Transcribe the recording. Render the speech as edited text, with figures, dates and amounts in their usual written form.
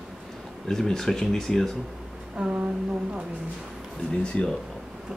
Has it been scratching this year also? No, not really. You didn't see or?